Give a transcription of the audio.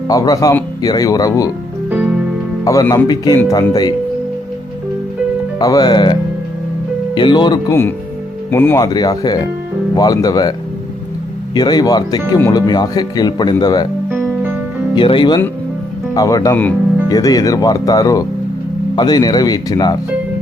Abraham இறை உறவு, அவர் நம்பிக்கையின் தந்தை. அவர் எல்லோருக்கும் முன்மாதிரியாக வாழ்ந்தவர், இறை வார்த்தைக்கு முழுமையாக கீழ்ப்படிந்தவர். இறைவன் அவரிடம் எதை எதிர்பார்த்தாரோ அதை நிறைவேற்றினார்.